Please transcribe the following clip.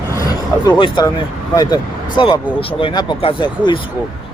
А з другої сторони, знаєте, слава Богу, що війна показує who is who.